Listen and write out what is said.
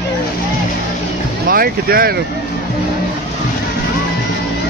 Mai kitiai nu.